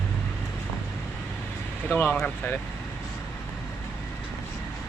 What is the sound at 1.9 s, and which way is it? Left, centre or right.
Speech, left.